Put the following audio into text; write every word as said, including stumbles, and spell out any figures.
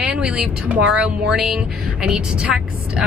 And we leave tomorrow morning. I need to text